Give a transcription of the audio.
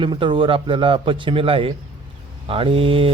किलोमीटरवर आपल्याला पश्चिमेला आहे आणि.